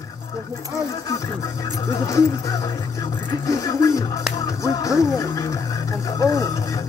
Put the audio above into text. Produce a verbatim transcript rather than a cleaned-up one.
There's an Irish teacher. There's a beauty. We bring it and own it.